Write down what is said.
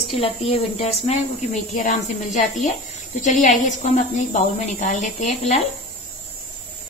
Tasty लगती है winters में, क्योंकि मेथी आराम से मिल जाती है। तो चलिए आइए इसको हम अपने एक बाउल में निकाल लेते हैं फिलहाल।